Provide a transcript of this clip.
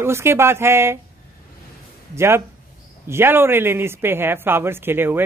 उसके बाद है जब येलो रेलेनिस पे है फ्लावर्स खिले हुए।